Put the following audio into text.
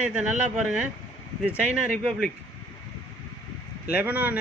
இதை நல்லா பாருங்கள். இது சைனா ரிப்பப்ளிக், லெபனான்.